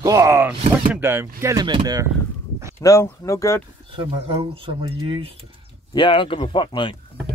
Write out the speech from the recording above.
Go on, push him down, get him in there. No, no good. Some are old, some are used. Yeah, I don't give a fuck, mate.